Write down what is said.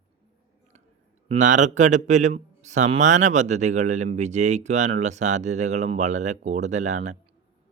നറുക്കെടുപ്പിലും സമ്മാന പദ്ധതികളിലും വിജയിക്കുവാനുള്ള സാധ്യതകളും വളരെ കൂടുതലാണ്.